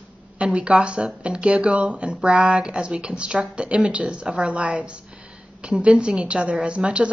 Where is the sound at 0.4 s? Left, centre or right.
Right.